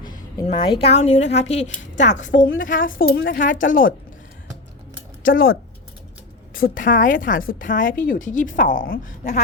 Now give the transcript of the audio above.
เห็นไหม9นิ้วนะคะ พี่จากฟุ้มนะคะ ฟุ้มนะคะจะหลด สุดท้ายฐานสุดท้ายพี่อยู่ที่22นะคะ